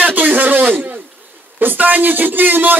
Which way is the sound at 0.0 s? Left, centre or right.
Right.